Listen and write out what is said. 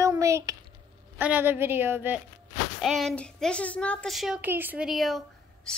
Make another video of it. And this is not the showcase video.